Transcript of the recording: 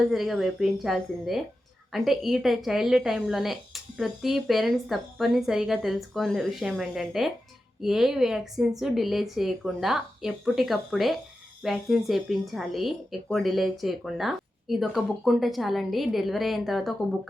కంపల్సరీగా వేపించాల్సిందే. అంటే ఈ చైల్డ్ టైంలోనే ప్రతి పేరెంట్స్ తప్పనిసరిగా తెలుసుకోని విషయం ఏంటంటే, ఏ వ్యాక్సిన్స్ డిలే చేయకుండా ఎప్పటికప్పుడే వ్యాక్సిన్స్ వేయించాలి, ఎక్కువ డిలే చేయకుండా. ఇది ఒక బుక్ ఉంటే చాలండి. డెలివరీ అయిన తర్వాత ఒక బుక్.